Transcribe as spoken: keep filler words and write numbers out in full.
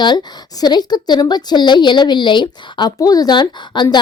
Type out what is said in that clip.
சிறைக்கு திரும்பச் செல்ல இயலவில்லை. அப்போதுதான் அந்த.